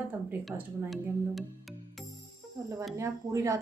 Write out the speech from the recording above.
तब ब्रेकफास्ट बनाएंगे हम लोग। तो लवन्या पूरी रात।